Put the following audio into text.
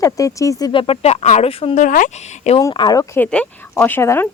যাতে চিজের ব্যাপারটা আরও সুন্দর হয় এবং আরও খেতে অসাধারণ।